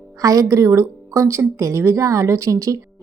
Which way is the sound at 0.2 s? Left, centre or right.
Right.